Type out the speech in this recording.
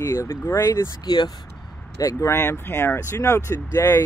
Give. The greatest gift that grandparents, you know, today